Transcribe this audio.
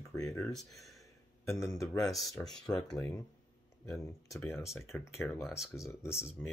Creators, and then the rest are struggling. And to be honest, I could care less because this is